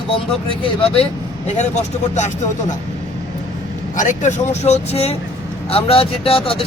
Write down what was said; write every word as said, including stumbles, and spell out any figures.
বন্ধক রেখে এভাবে এখানে কষ্ট করতে আসতে হতো না। আরেকটা সমস্যা হচ্ছে, আমরা যেটা তাদের।